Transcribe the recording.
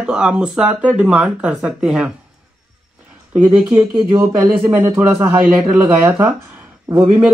तो आप मुझ साथ डिमांड कर सकते हैं। तो ये देखिए कि जो पहले से मैंने थोड़ा सा हाइलाइटर लगाया था वो भी मेरे।